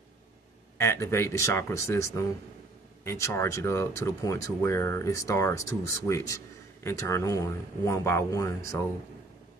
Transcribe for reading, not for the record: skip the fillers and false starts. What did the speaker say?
Activate the chakra system and charge it up to the point to where it starts to switch and turn on one by one. So